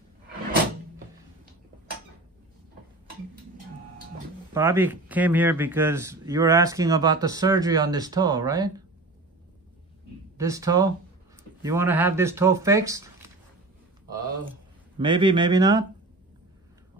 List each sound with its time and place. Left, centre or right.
4.6 s speech: centre
10.3 s speech: centre
15.0 s speech: centre